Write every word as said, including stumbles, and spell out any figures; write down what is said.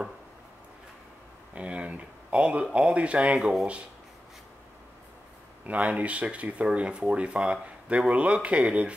And all the all these angles, ninety, sixty, thirty, and forty-five, they were located.